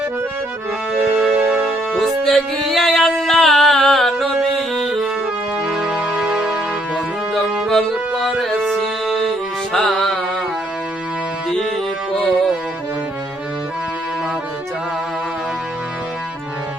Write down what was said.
খুঁজতে গিয়ে আল্লাহ নবী বন জঙ্গল করেছি সার, দীপ। চাঁদ।